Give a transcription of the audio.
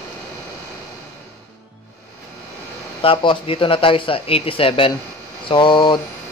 Tapos dito na tayo sa 87. So